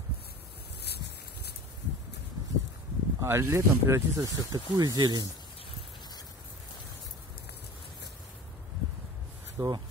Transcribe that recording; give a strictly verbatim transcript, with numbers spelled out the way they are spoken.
А летом превратится все в такую зелень, что